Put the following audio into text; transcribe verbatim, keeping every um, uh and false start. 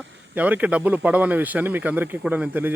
ఎవరికి డబ్బులు పడవనే విషయాన్ని మీకు అందరికీ కూడా నేను తెలియజేస్తున్నాను.